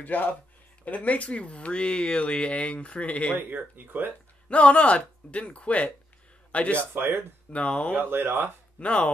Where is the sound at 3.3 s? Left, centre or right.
Right.